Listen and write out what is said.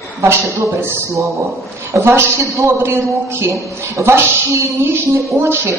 Ваше добре слово, ваші добрі руки, ваші ніжні очі.